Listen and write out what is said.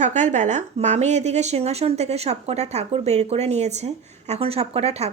সকালবেলা মামি এদিকে সিংহাসন থেকে সবকটা ঠাকুর বের করে নিয়েছে। এখন সবকটা ঠাকুর।